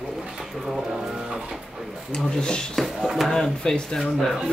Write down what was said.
I'll just put my hand face down now.